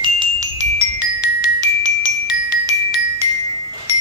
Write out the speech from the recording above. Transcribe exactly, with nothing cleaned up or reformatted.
(no speech)